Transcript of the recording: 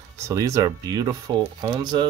So these are beautiful Onza.